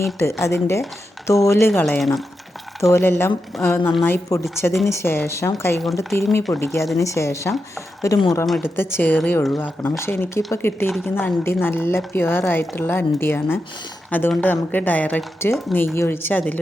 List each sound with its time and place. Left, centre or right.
0.2 s speech: centre